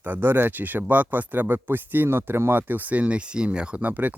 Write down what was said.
До речі, ще бакфаст треба постійно тримати в сильних сім'ях. От, наприклад,